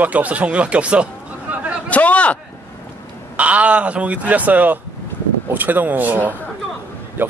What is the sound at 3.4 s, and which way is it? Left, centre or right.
Speech, centre.